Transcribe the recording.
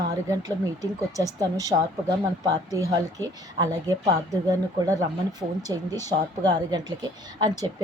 6 గంటల మీటింగ్కి వచ్చేస్తాను షార్ప్గా మన పార్టీ హాల్కి. అలాగే పార్థు గారిని కూడా రమ్మని ఫోన్ చేయండి షార్ప్గా 6 గంటలకి అని చెప్పి.